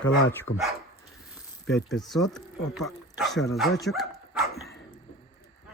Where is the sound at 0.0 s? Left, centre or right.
Left.